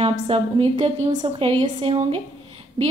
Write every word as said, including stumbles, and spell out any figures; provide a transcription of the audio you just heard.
आप सब? उम्मीद करती हूँ सब खैरियत से होंगे।